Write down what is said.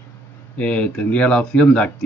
Tendría la opción de activar.